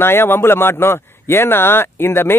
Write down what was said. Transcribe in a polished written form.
நான் ஏன் வம்புல மாட்டணும்? ஏன்னா இந்த மெயின்